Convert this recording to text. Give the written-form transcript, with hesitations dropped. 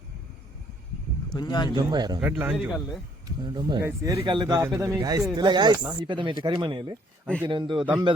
ಏರಿಕಲ್ಲು. Guys, ಏರಿಕಲ್ಲು ಈ ಪೆದ mate ಕರಿಮನೆಯಲ್ಲಿ ಅಂಚನೆ ಒಂದು ದಂಬೆ.